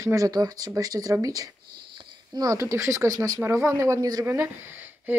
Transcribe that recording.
Że to trzeba jeszcze zrobić. No, tutaj wszystko jest nasmarowane, ładnie zrobione.